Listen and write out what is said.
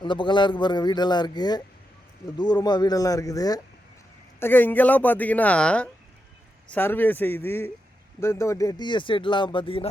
அந்த பக்கம்லாம் இருக்குது பாருங்கள், வீடெல்லாம் இருக்குது. இந்த தூரமாக வீடெல்லாம் இருக்குது. ஆக இங்கெல்லாம் பார்த்தீங்கன்னா சர்வே செய்து இந்த டீ எஸ்டேட்லாம் பார்த்தீங்கன்னா.